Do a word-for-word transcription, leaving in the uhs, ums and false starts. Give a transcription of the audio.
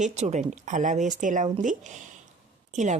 చూడండి. అలా వేస్తే ఎలా ఉంది, ఇలా.